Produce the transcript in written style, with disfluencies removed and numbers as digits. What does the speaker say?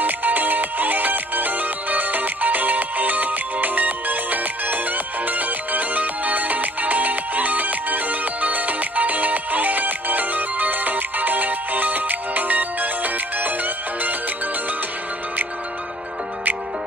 (no speech)